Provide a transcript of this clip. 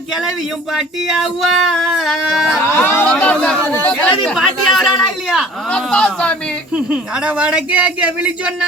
கிளவியும் பாட்டியாவா? கிளவி பாட்டியாவறாளா இல்லையா? சாமி. அட வடக்கே கெவிலி சொன்ன.